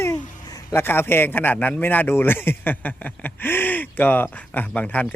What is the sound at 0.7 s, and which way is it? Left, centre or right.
Speech, left.